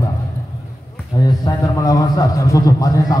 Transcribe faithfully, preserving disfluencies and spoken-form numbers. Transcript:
Dari center melakukan serve, tujuh masih.